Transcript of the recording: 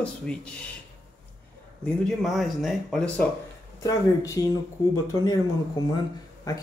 Suíte. Lindo demais, né? Olha só, travertino, cuba, torneira monocomando. Aqui.